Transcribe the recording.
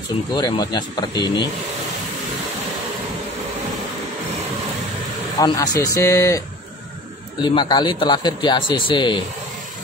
Sunco remote-nya seperti ini. On ACC 5 kali terakhir di ACC.